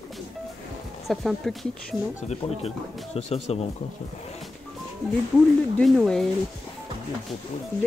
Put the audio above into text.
Ça fait un peu kitsch, non? Ça dépend lesquels. Ça va encore, ça. Les boules de Noël.